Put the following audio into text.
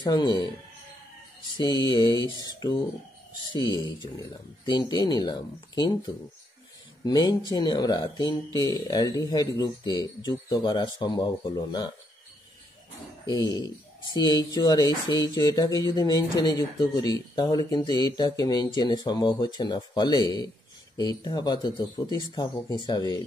সঙ্গে CH2 CH নিলাম, তিনটেই নিলাম, কিন্তু মেন চেনে আমরা তিনটে অ্যালডিহাইড গ্রুপকে যুক্ত করা সম্ভব হলো না। এই CHO আর এই CHO এটাকে যদি মেন চেনে যুক্ত করি তাহলে কিন্তু এইটাকে মেন চেনে সম্ভব হচ্ছে না, ফলে এইটা আপাতত প্রতিস্থাপক হিসাবে।